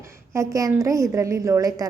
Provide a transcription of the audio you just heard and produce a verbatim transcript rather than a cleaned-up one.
ಯಾಕೆ ಅಂದರೆ ಇದರಲ್ಲಿ ಲೋಳೆ ಥರ.